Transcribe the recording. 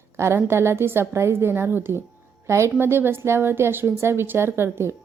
कारण त्याला ती सरप्राईज देणार होती. फ्लाईटमध्ये बसल्यावर ती अश्विनचा विचार करते.